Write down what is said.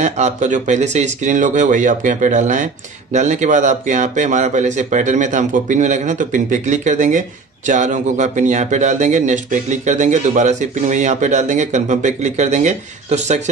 आपका जो पहले से स्क्रीन लॉक है वही आपको यहाँ पे डालना है। डालने के बाद आपके यहाँ पे हमारा पहले से पैटर्न में था, हमको पिन में रखना है तो पिन पे क्लिक कर देंगे। 4 अंकों का पिन यहाँ पे डाल देंगे, नेक्स्ट पे क्लिक कर देंगे, दोबारा से पिन वही यहाँ पे डाल देंगे, कंफर्म पे क्लिक कर देंगे। तो सक्सेस।